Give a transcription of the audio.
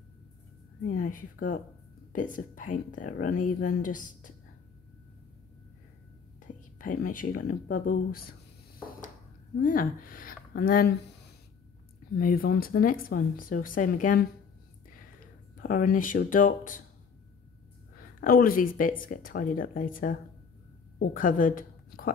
You know, if you've got bits of paint that are uneven, just take your paint, make sure you've got no bubbles. Yeah, and then move on to the next one. So same again, put our initial dot. All of these bits get tidied up later or covered. Quite